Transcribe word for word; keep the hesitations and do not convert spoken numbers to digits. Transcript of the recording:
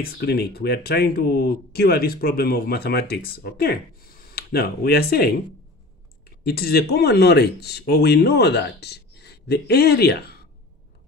Clinic. We are trying to cure this problem of mathematics. Okay. Now, we are saying it is a common knowledge, or we know that the area.